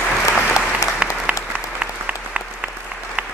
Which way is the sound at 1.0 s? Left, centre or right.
Centre.